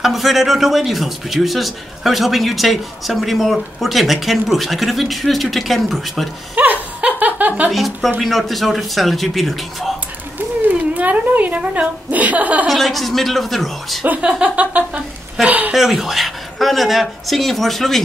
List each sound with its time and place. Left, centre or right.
0.0 s a man's voice: centre
6.5 s laughter: right
7.7 s a man's voice: centre
11.0 s a woman's voice: right
12.6 s a man's voice: centre
14.0 s a woman's voice: centre
15.7 s a man's voice: centre